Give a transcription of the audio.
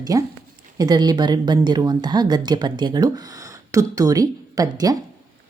ಇದರಲ್ಲಿ ಬಂದಿರುವಂತಹ ಗದ್ಯ ಪದ್ಯಗಳು: ತುತ್ತೂರಿ ಪದ್ಯ.